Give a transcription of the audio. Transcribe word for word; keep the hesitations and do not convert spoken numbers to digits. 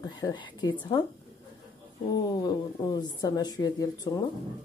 حكيتها وزدتها مع شوية ديال الثومه.